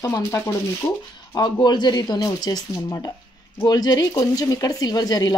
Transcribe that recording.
మొత్తం అంతా కూడా మీకు గోల్డ్ జరీతోనే వచ్చేస్తుంది అనమాట. గోల్డ్ జరీ కొంచెం ఇక్కడ సిల్వర్ జరీలా.